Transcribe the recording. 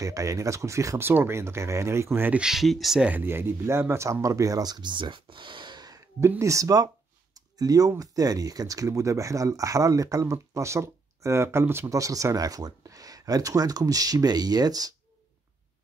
يعني غتكون فيه 45 دقيقة، يعني غيكون هذاك الشيء ساهل، يعني بلا ما تعمر به راسك بزاف. بالنسبة اليوم الثاني كنتكلموا دابا حنا على الأحرار اللي قل من 12، قل من 18 سنة عفوا، غادي تكون عندكم الاجتماعيات.